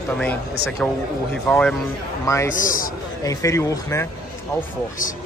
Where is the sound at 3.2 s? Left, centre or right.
Centre.